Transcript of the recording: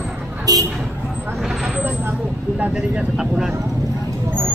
Sa tapunan ako, kung dadali niya sa tapunan.